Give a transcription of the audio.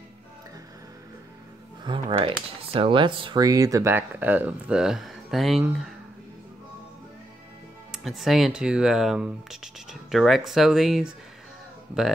Alright, so let's read the back of the thing. It's saying to direct sew these, but